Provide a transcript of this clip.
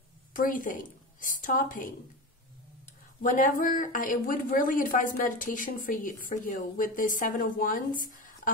Breathing, stopping. Whenever, I would really advise meditation for you with the Seven of Wands.